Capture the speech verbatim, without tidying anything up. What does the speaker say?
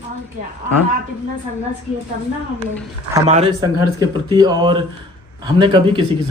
और क्या, और हाँ? आप इतना संघर्ष किए तब ना हम लोग। हमारे संघर्ष के प्रति, और हमने कभी किसी की।